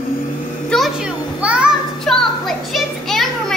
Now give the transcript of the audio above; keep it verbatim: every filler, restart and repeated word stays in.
Don't you love chocolate chips? And we're